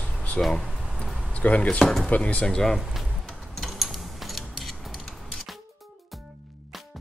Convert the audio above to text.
So let's go ahead and get started putting these things on.